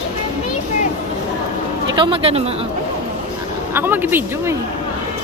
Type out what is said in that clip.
Ikaw mag-ano ma. Ako mag-video eh.